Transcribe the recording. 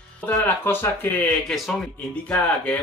Otra de las cosas que son, indica que es